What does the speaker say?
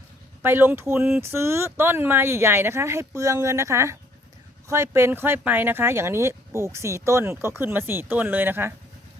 ไปลงทุนซื้อต้นมาใหญ่ๆนะคะ ให้เปลืองเงินนะคะ ค่อยเป็นค่อยไปนะคะ อย่างอันนี้ปลูก4ต้นก็ขึ้นมา4ต้นเลยนะคะ